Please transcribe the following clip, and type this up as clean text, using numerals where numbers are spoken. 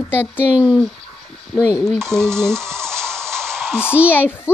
That thing. Wait, replay again. You see, I